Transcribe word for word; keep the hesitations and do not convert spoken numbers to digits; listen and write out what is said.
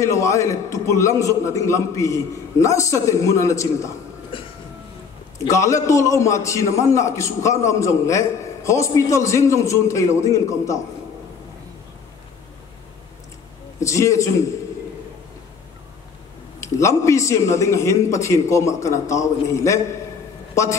Lo ai le tupul lang zo na ding lampi hi na saten mun ana chimta gale tol o ma thi na man na ki su kha nam jong le hospital jing jong chun thei lo ding in kam ta ji chun lampi sem na ding hin pathin ko ma kana taw ni le.